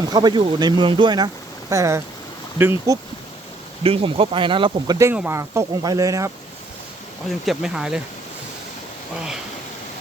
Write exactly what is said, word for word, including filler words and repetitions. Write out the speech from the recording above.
ผมเข้าไปอยู่ในเมืองด้วยนะ แต่ ดึงปุ๊บ ดึงผมเข้าไปนะ แล้วผมก็เด้งออกมาตกลงไปเลยนะครับ อ๋อยังเจ็บไม่หายเลย